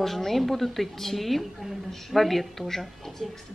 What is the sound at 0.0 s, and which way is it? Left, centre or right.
A woman's voice, centre.